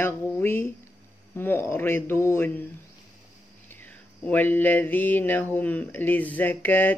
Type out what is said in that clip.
Lagwi mu'ridun. Walladzina hum lizzakati.